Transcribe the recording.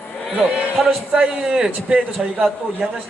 그래서 8월 14일 집회에도 저희가 또 이한열.